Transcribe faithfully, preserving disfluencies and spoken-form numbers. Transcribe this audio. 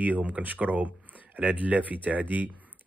كنشكرهم على هاد اللافتة هادي.